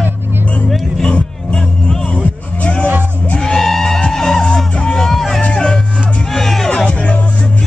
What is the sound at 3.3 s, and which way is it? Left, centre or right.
Music, centre.